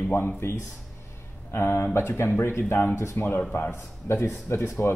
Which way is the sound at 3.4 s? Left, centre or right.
Left.